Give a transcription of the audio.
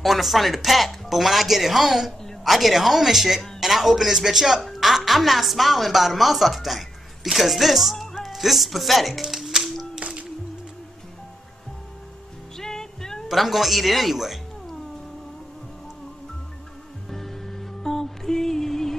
On the front of the pack, but when I get it home, and shit, and I open this bitch up, I'm not smiling by the motherfucking thing. Because this is pathetic. But I'm gonna eat it anyway.